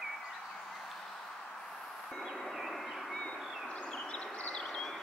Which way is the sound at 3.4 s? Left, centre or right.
Centre.